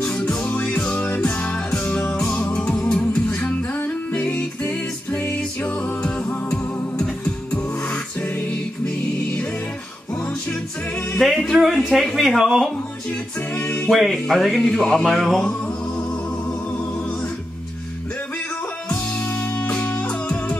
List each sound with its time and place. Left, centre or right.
0.0 s music: centre; by 1.2 s left
1.2 s music: left
6.5 s music: left
11.1 s music: centre
11.5 s speech: centre
13.8 s speech: centre
14.7 s speech: centre
19.4 s music: left